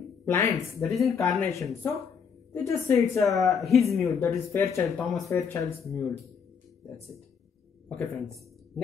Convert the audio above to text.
Plants, that is in carnation. So they just say it's his mule, that is Fairchild, Thomas Fairchild's mule. That's it. Okay friends.